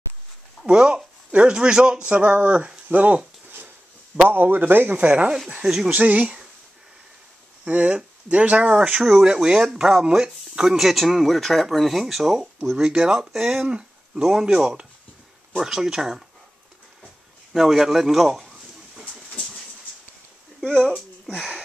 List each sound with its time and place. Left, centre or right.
0.7 s speech: centre
2.9 s speech: right
3.4 s a sound: right
4.3 s speech: right
5.6 s speech: centre
5.9 s speech: right
7.6 s speech: right
9.0 s speech: centre
13.7 s a sound: centre
14.2 s speech: centre
17.5 s a sound: centre
19.3 s dog: centre